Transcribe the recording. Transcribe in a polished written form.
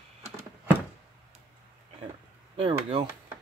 There we go.